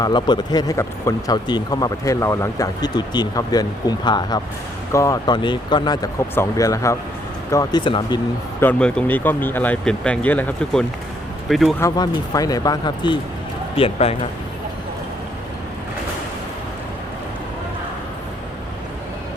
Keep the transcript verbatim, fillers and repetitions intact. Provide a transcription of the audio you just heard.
เราเปิดประเทศให้กับคนชาวจีนเข้ามาประเทศเราหลังจากที่ตรุษจีนครับเดือนกุมภาครับ ก็ตอนนี้ก็น่าจะครบ สอง เดือนแล้วครับ ก็ที่สนามบินดอนเมืองตรงนี้ก็มีอะไรเปลี่ยนแปลงเยอะเลยครับทุกคน ไปดูครับว่ามีไฟล์ไหนบ้างครับที่เปลี่ยนแปลงครับ